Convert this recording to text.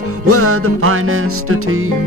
Were the finest team.